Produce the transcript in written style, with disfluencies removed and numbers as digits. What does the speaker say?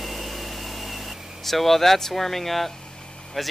So while that's warming up, as